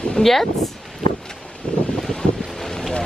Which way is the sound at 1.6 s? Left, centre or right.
Left.